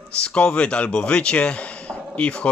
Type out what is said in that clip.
Skowyt albo wycie i wchodzi.